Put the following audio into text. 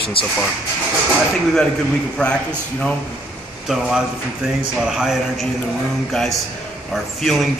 So far? I think we've had a good week of practice, you know, done a lot of different things, a lot of high energy in the room. Guys are feeling